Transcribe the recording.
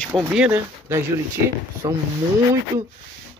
Pombinhas, né? Da Juriti são muito.